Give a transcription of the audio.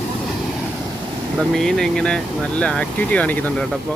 ഇവിടെ മീൻ ഇങ്ങനെ നല്ല ആക്ടിവിറ്റി കാണിക്കുന്നുണ്ട് കേട്ടോ. അപ്പോൾ.